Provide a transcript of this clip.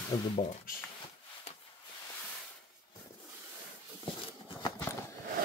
of the box.